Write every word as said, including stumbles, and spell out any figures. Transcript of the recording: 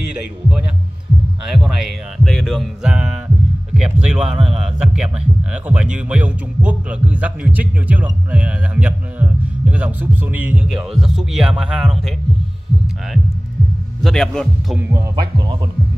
Đầy đủ các bác nhá. Đấy, con này đây là đường ra kẹp dây loa, nó là rắc kẹp này. Đấy, không phải như mấy ông Trung Quốc là cứ rắc như trích như trước đâu. Này là hàng Nhật, những cái dòng súp Sony, những kiểu súp Yamaha nó cũng thế. Đấy, rất đẹp luôn. Thùng vách của nó còn.